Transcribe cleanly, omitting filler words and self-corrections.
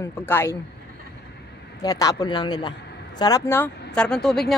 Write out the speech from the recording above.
Pagkain. Kaya tapon lang nila. Sarap, no? Sarap ng tubig niya.